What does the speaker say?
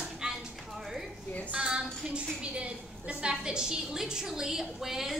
And Co. Yes. Contributed the fact that she literally wears